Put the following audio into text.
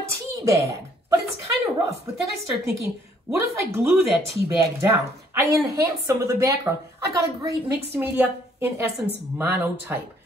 Tea bag, but it's kind of rough. But then I start thinking, what if I glue that tea bag down? I enhance some of the background. I've got a great mixed media, in essence, monotype.